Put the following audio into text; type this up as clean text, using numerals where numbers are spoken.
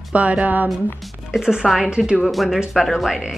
But it's a sign to do it when there's better lighting.